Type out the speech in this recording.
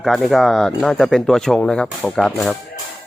กัสนี่ก็น่าจะเป็นตัวชงนะครับโฟกัสนะครับ